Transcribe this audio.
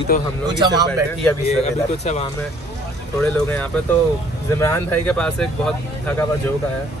तो हम लोग कुछ अवाम बैठी है अभी, अभी कुछ अवाम है, थोड़े लोग हैं यहाँ पे। तो जिमरान भाई के पास एक बहुत थका हुआ जोक आया।